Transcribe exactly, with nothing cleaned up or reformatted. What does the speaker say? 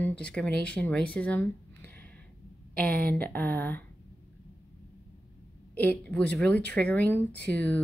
Discrimination, racism, and uh, it was really triggering to.